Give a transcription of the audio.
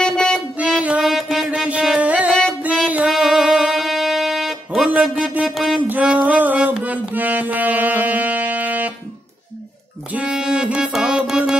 दिया, केड़े शहर दिया, ओ लगदी पंजाब दिया। जिस हिसाब।